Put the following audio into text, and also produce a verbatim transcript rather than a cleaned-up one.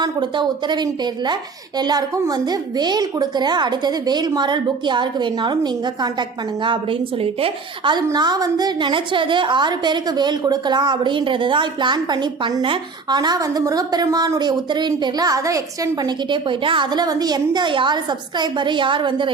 கொடுத்த உத்தரவின் பேரில் எல்லாருக்கும் வந்து வேல் கொடுக்குற. அடுத்தது வேல் மாறல் புக் யாருக்கு வேணாலும் நீங்கள் காண்டாக்ட் பண்ணுங்க அப்படின்னு சொல்லிட்டு, அது நான் வந்து நினச்சது ஆறு பேருக்கு வேல் கொடுக்கலாம் அப்படின்றது தான் பிளான் பண்ணி பண்ணேன். ஆனால் வந்து முருகப்பெருமானுடைய உத்தரவின் பேரில் அதை எக்ஸ்டெண்ட் பண்ணிக்கிட்டே போயிட்டேன். அதில் வந்து எந்த யார் சப்ஸ்கிரைபர் யார் வந்து.